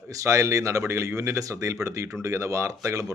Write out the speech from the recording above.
ഇസ്രായേലിന്റെയും നടപടികൾ യുഎന്നിന്റെ ശ്രദ്ധയിൽപ്പെടുത്തിയിട്ടുണ്ട് എന്ന വാർത്തകളും.